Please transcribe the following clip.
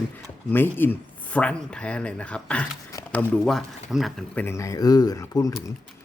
Made in France แท้เลยนะครับอ่ะเรามาดูว่าน้ำหนักมันเป็นยังไง เออพูดถึง